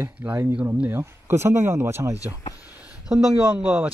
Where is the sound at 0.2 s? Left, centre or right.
Right.